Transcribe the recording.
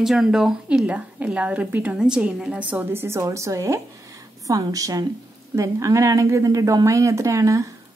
ഉണ്ടോ? ഇല്ല, എല്ലാ റിപ്പീറ്റ് ഒന്നും ചെയ്യുന്നില്ല. So this is also a function. Then അങ്ങനെയാണെങ്കിൽ ഇതിന്റെ ഡൊമൈൻ എത്രയാണ്?